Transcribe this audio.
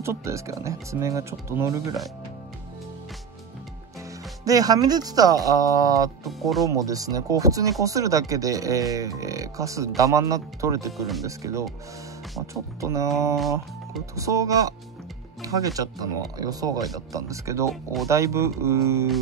ちょっとですけどね、爪がちょっと乗るぐらい。で、はみ出てたところもですね、こう普通にこするだけで、カスダマになって取れてくるんですけど、まあ、ちょっとなぁ、これ塗装が剥げちゃったのは予想外だったんですけど、だいぶ